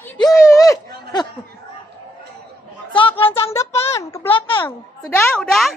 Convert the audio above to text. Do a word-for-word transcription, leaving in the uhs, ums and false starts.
Ih. Sok lancang depan ke belakang. Sudah, udah?